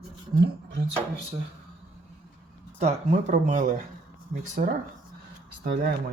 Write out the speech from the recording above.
Ну, в принципі, все. Так, ми промили міксера, вставляємо.